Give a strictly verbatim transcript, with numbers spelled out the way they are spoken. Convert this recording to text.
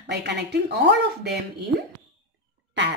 by connecting all of them in parallel.